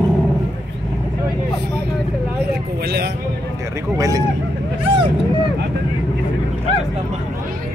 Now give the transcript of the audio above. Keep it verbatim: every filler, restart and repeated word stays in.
Qué rico huele, ¿verdad? Qué rico huele.